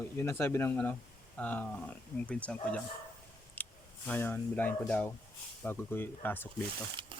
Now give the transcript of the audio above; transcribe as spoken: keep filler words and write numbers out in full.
Yun ang sabi ng ano, ah, yung pinsan ko dyan. Ngayon, bilangin ko daw bago ko ipasok dito.